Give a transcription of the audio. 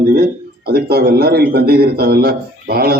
ಅದಕ್ಕೆ ತಾವೆಲ್ಲರೂ ಇಲ್ಲಿ ಬಂದಿದ್ದೀರಿ, ತಾವೆಲ್ಲ ಭಾಳ.